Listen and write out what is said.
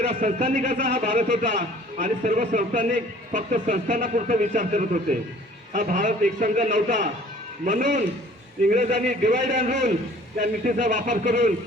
संस्थानिकाचा हा भारत होता आणि सर्व संस्थानिक फक्त संस्थानापुरता विचार करत होते. हा भारत एकसंघ नव्हता. म्हणून इंग्रजांनी divide and rule या नीतीचा वापर करून.